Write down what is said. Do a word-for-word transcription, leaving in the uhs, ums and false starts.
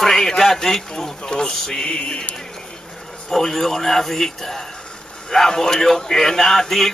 Frega di tutto, sì. Voglio una vita, la voglio piena di.